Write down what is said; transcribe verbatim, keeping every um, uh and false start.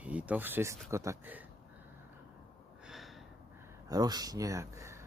I to wszystko tak rośnie jak.